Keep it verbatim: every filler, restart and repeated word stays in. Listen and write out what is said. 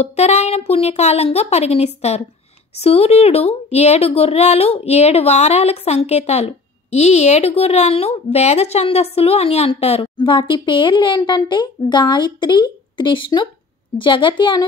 ఉత్తరాయణ పుణ్యకాలంగా పరిగణిస్తారు. సూర్యుడు ఏడు గుర్రాలు ఏడు వారాలకు సంకేతాలు. ఈ ఏడు గుర్రాలను వేద ఛందస్సులు అని అంటారు. వాటి పేర్లు ఏంటంటే గాయత్రి, త్రిష్ణుప్, జగతి అను.